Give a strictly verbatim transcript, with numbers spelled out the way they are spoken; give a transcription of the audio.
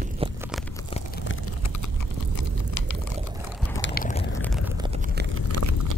(no speech)